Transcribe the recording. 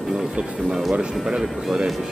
Ну, собственно, варочный порядок позволяет.